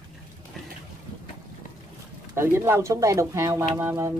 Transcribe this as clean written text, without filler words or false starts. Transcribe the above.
Từ Vĩnh Long xuống đây đục hào mà.